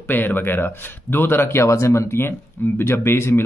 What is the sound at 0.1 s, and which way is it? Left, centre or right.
Speech, left.